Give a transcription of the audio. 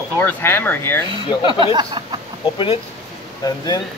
Thor's hammer here. Yeah, open it, and then.